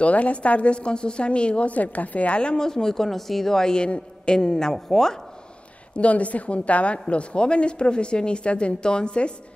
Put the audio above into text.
Todas las tardes con sus amigos, el Café Álamos, muy conocido ahí en Navojoa, donde se juntaban los jóvenes profesionistas de entonces.